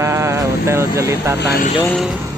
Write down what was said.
Hotel Jelita Tanjung.